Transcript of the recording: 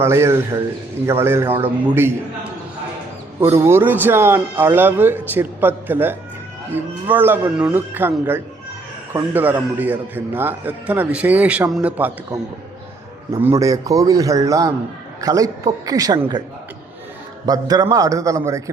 வளையல்கள், இங்கே வளையல்களோட முடி, ஒரு ஜான் அளவு சிற்பத்தில் இவ்வளவு நுணுக்கங்கள் கொண்டு வர முடியறதுன்னா எத்தனை விசேஷம்னு பார்த்துக்கோங்க. நம்முடைய கோவில்கள்லாம் கலை பொக்கிஷங்கள். பத்திரமா அடுத்த தலைமுறைக்கு.